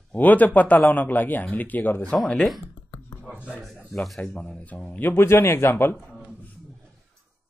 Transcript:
हो, त्यो पत्ता लगाउनको लागि हामीले के गर्दैछौँ अहिले? Block size बनाउँदैछौँ। यो बुझ्यो नि एक्जाम्पल?